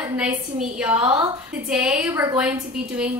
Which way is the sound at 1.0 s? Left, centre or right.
Centre.